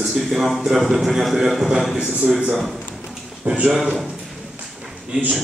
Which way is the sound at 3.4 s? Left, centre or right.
Right.